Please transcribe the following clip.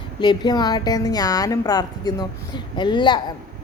ലഭ്യമാകട്ടെ എന്ന് ഞാനും പ്രാർത്ഥിക്കുന്നു. എല്ലാ.